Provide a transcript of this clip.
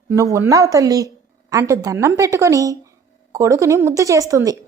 నువ్వున్నావు తల్లి అంటూ దండం పెట్టుకొని కొడుకుని ముద్దు చేస్తుంది.